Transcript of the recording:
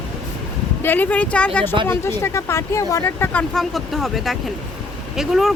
Delivery charge 150 টাকা পাঠিয়ে অর্ডারটা কনফার্ম করতে হবে। দেখেন এগুলোর।